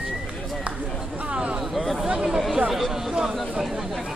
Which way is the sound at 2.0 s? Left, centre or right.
Centre.